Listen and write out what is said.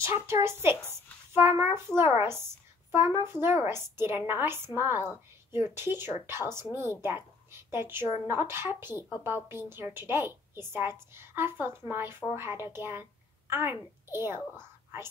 Chapter 6. Farmer Florus. Farmer Florus did a nice smile. "Your teacher tells me that you're not happy about being here today," he said. I felt my forehead again. "I'm ill," I